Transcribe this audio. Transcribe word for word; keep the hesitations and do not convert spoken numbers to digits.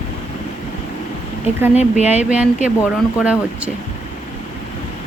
এখানে বেয়াই বেয়ানকে বরণ করা হচ্ছে।